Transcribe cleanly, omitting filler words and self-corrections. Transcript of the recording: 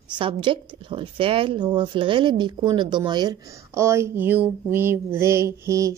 Subject اللي هو الفاعل، هو في الغالب بيكون الضمائر I, you, we, they, he.